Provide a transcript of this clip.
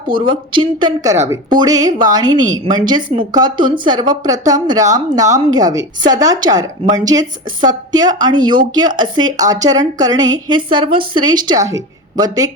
पूर्वक चिंतन करावे. पुढे वाणीनी म्हणजेच मुखातून सर्वप्रथम राम नाम घ्यावे. सदाचार म्हणजेच सत्य आणि योग्य असे आचरण करणे हे सर्वश्रेष्ठ आहे व ते.